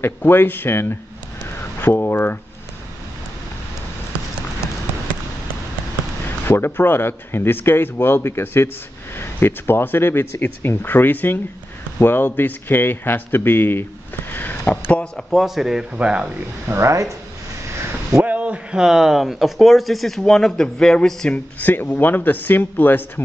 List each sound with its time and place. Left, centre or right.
0.0 s speech: left
6.4 s speech: left
14.9 s speech: centre
15.3 s a man's voice: centre
16.6 s speech: right
18.2 s a man's voice: right; by 21.4 s centre
21.5 s speech: left